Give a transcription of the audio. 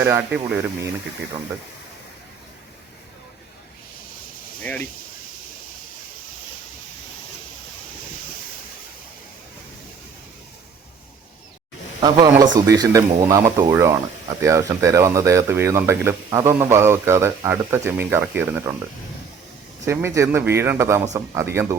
അടിപൊളി ഒരു മീൻ കിട്ടിയിട്ടുണ്ട്. അപ്പോൾ നമ്മളെ സുധീഷിന്റെ മൂന്നാമത്തെ ഊഴമാണ്. അത്യാവശ്യം തിര വന്ന് ദേഹത്ത് വീഴുന്നുണ്ടെങ്കിലും അതൊന്നും വകവെക്കാതെ അടുത്ത ചെമ്മീൻ കറക്കി എറിഞ്ഞിട്ടുണ്ട്. ചെമ്മീൻ ചെന്ന് വീഴേണ്ട താമസം അധികം.